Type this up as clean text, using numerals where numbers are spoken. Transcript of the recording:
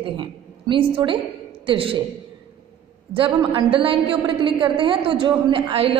हैं, मीन्स थोड़े तिरछे। जब हम अंडरलाइन के ऊपर क्लिक करते हैं तो जो हमने आई।